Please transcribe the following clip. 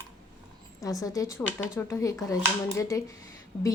असं ते छोटं छोटं हे करायचं, म्हणजे ते.